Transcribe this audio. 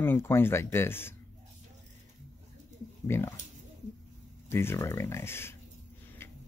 I mean, coins like this, you know, these are very nice.